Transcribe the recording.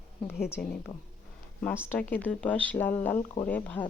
ভেজে নেব। মাছটাকে দুই পাশ লাল লাল করে।